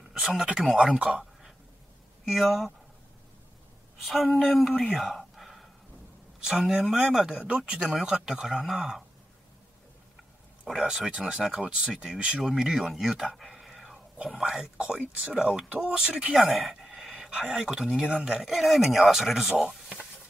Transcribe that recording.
そんな時もあるんか。いや、3年ぶりや。3年前まではどっちでもよかったからな。俺はそいつの背中をつついて後ろを見るように言うた。お前こいつらをどうする気やねん。早いこと逃げなんだよ。えらい目に遭わされるぞ。